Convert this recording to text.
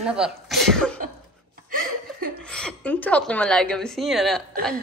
نظر. انت حط لي ملعقة بس هي أنا.